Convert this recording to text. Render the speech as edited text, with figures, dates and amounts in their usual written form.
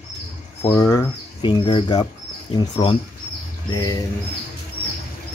4 finger gap yung front. Then